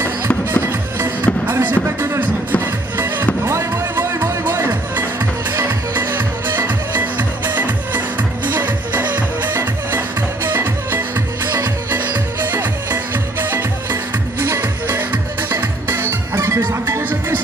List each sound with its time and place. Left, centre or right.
0.5 s music: right